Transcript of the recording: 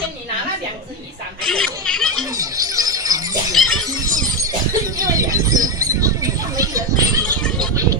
你拿了两只雨伞还给我，因为两只，他们一人。